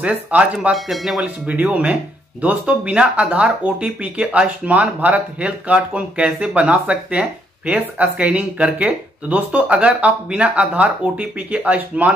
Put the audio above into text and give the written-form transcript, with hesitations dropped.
आज हम बात करने वाले इस वीडियो में दोस्तों, बिना आधार OTP के आयुष्मान भारत हेल्थ कार्ड को हम कैसे बना सकते हैं फेस स्कैनिंग करके। तो दोस्तों, अगर आप बिना आधार OTP के आयुष्मान